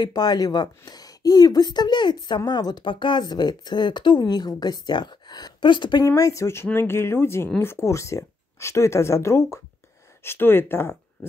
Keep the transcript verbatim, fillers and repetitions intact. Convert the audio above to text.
Палево. И выставляет сама, вот показывает, кто у них в гостях. Просто, понимаете, очень многие люди не в курсе, что это за друг, что это.